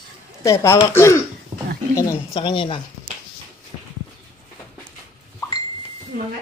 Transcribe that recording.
Te, pawak ko. Ganun, sa kanya lang. Mga